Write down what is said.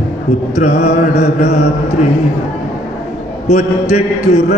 ഉത്രാടരാത്രി ഒറ്റയ്ക്കുറ.